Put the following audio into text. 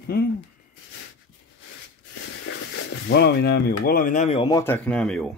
Valami nem jó, valami nem jó, a matek nem jó.